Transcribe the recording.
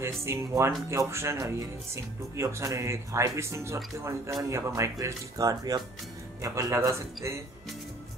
है सिम 1 के ऑप्शन और ये है सिम 2 की ऑप्शन है। एक hybrid SIM slot के होने के कारण यहाँ पर micro SD card भी आप यहाँ पर लगा सकते हैं।